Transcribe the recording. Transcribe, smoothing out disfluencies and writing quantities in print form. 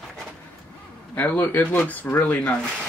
And it looks really nice.